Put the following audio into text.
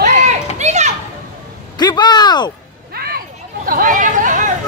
Keep vào.